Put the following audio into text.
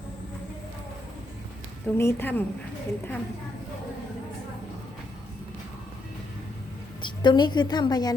ตรงนี้ถ้ำเป็นถ้ำ ตรงนี้คือถ้ำพญา